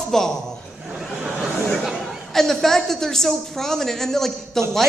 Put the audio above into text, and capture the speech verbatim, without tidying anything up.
Ball. And the fact that they're so prominent and like the light.